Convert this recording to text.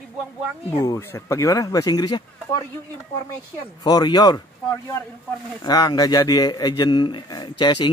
Dibuang-buangin. Buset, bagaimana bahasa Inggrisnya? For you information. For your. For your information. Ah, nggak jadi agent CS.